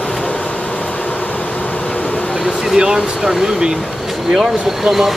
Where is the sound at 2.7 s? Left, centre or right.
Centre.